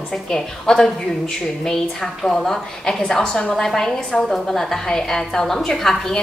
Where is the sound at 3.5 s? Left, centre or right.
Centre.